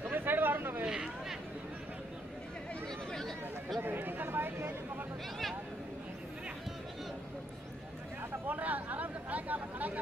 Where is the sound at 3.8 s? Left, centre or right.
Right.